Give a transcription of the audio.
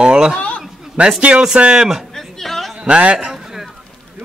Nestihl jsem! Ne.